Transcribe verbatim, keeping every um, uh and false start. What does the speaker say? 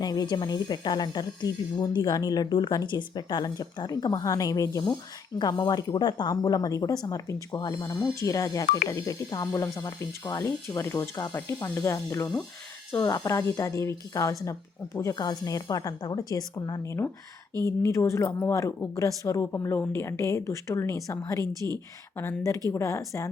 నైవేద్యం అనేది పెట్టాలంటారు. తీపి బూంది కానీ లడ్డూలు కానీ చేసి పెట్టాలని చెప్తారు. ఇంకా మహా నైవేద్యము, ఇంకా అమ్మవారికి కూడా తాంబూలం అది కూడా సమర్పించుకోవాలి మనము. చీర జాకెట్ అది పెట్టి తాంబూలం సమర్పించుకోవాలి చివరి రోజు కాబట్టి పండుగ అందులోను. సో అపరాజితాదేవికి కావాల్సిన పూజ కావాల్సిన ఏర్పాటు అంతా కూడా చేసుకున్నాను నేను. ఇన్ని రోజులు అమ్మవారు ఉగ్ర స్వరూపంలో ఉండి అంటే దుష్టుల్ని సంహరించి మనందరికీ కూడా శాంతి.